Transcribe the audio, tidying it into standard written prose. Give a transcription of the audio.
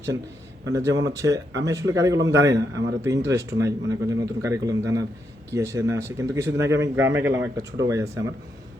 মানে যেমন হচ্ছে আমি আসলে কারিকুলাম জানি না, আমার তো ইন্টারেস্টও নাই মনে করেন যে নতুন কারিকুলাম জানার কি আসে না আসে। কিন্তু কিছুদিন আগে আমি গ্রামে গেলাম, একটা ছোট ভাই আছে আমার,